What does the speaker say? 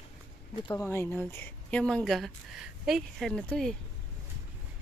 Hindi pa mga hinog. Yung mangga. Ay, ano to eh.